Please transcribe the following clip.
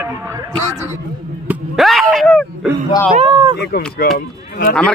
আমার।